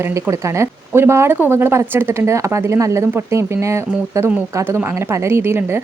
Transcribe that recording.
കൊടുക്കാണ്. ഒരുപാട് കൂവകൾ പറിച്ചെടുത്തിട്ടുണ്ട്. അപ്പോൾ അതിൽ നല്ലതും പൊട്ടയും പിന്നെ മൂത്തതും മൂക്കാത്തതും അങ്ങനെ പല രീതിയിലുണ്ട്.